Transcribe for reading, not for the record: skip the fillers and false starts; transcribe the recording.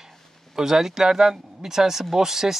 Özelliklerden bir tanesi Bose ses.